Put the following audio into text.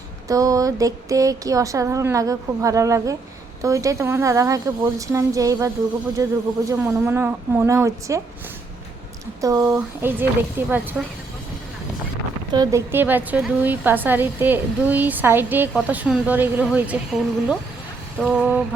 তো দেখতে কি অসাধারণ লাগে, খুব ভালো লাগে। তো ওইটাই তোমার দাদাভাইকে বলছিলাম যে এইবার দুর্গাপুজো দুর্গাপুজো মনে মনে মনে হচ্ছে। তো এই যে দেখতেই পাচ্ছ, দুই পাশারিতে দুই সাইডে কত সুন্দর এগুলো হয়েছে ফুলগুলো। তো।